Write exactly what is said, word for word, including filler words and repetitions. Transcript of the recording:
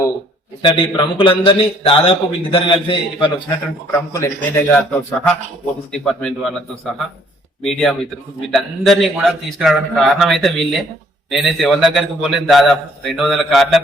ఇంతటి ప్రముఖులందరినీ దాదాపు వీళ్ళిద్దరు కలిసి ఇవాళ వచ్చినటువంటి ప్రముఖులు ఎమ్మెల్యే గారితో సహా, పోలీస్ డిపార్ట్మెంట్ వాళ్ళతో సహా, మీడియా మిత్రులు, వీళ్ళందరినీ కూడా తీసుకురావడానికి కారణం అయితే వీళ్ళే. నేనైతే ఎవరి దగ్గరికి పోలేదు. దాదాపు రెండు వందల కార్డుల.